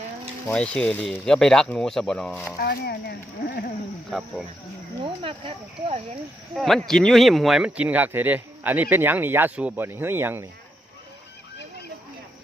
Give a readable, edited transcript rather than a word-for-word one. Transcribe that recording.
หอยเชอรี่เดี๋ยวไปดักหนูซะบ่นอ เอาเนี่ยเนี่ย ครับผม หนูมาคักตัวเห็น มันกินอยู่หิมหวยมันกินคักเถอะเด้อันนี้เป็นหยังนี่ยาสูบบ่นี่เฮ้ยหยังนี่